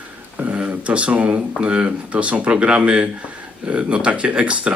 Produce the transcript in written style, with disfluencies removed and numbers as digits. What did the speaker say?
To są programy no, takie ekstra.